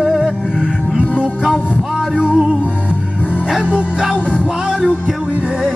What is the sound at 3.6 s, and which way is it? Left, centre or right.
Music, centre.